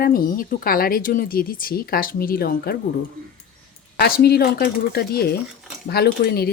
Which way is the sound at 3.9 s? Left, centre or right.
Left.